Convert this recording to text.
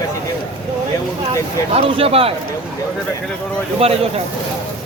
સારું છે ભાઈ, ઉભા રહેજો સાહેબ.